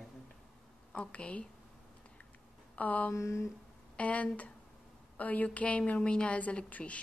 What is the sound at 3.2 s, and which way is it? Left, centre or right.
Speech, left.